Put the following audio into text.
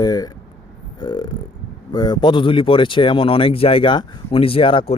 পদধূলি পড়েছে এমন অনেক জায়গা উনি জিয়ারা।